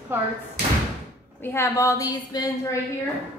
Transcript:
Parts. We have all these bins right here.